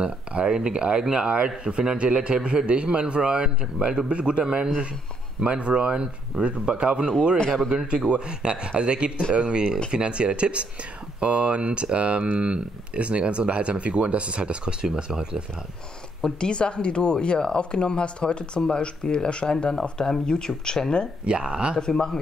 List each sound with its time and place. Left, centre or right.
0.0 s speech: right
8.1 s speech: right
16.3 s speech: left
21.3 s speech: right
21.7 s speech: centre